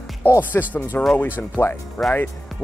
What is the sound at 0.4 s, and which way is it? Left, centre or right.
Speech, left.